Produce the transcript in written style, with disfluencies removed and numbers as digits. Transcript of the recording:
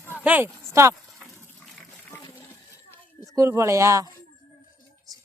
ஏய் stop. School போகலையா?